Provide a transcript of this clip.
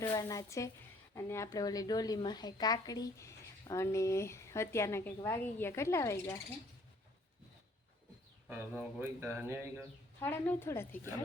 કરવાના છે. અને આપણે ઓલી ડોલીમાં હે કાકડી. અને અત્યારના કંઈક વાગી ગયા, કેટલા વાગ્યા હે? 9:30 થોડા થઈ ગયા.